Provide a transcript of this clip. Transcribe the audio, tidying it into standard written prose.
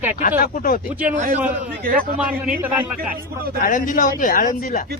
आता कुठं होते? उज्जैन मार्ग इथं लागला काय? आळंदीला होते, आळंदीला.